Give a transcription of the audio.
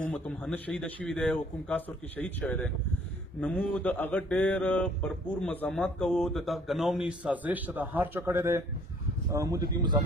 متمهنه شهید شوی دی او کوم کس ورکې شهید شوی دی، نو مو د هغه ډېر بھرپور مذمت کوو. د دغه ګناوني سازش چې د هر چا کړی دی، مو د دې مذمت.